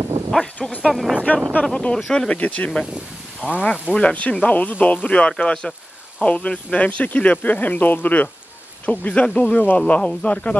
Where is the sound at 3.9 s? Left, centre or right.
Left.